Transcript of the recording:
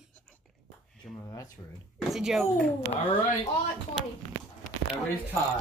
Jimmo, that's rude. It's a joke. All right. All at 20. Everybody's tied.